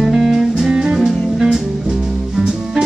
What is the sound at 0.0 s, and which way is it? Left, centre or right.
Music, centre.